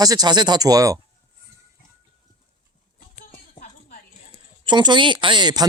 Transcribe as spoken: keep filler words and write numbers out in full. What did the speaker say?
사실 자세 다 좋아요. 총총이 아니 반.